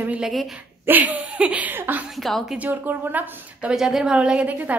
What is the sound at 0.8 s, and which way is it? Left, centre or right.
A woman's voice, right.